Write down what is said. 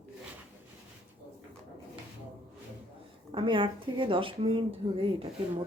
আমি 8 থেকে 10 মিনিট ধরে এটাকে।